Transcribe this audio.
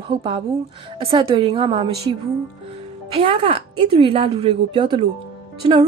ဟုတ်ပါဘူး။အဆက်အသွယ်တွေငါမှမရှိဘူး။ဖခင်ကဣသရေလလူတွေကိုပြောသလိုကျွန်တော်